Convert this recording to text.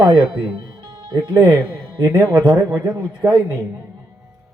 હતી, એટલે એને વધારે વજન ઉચકાય નહીં.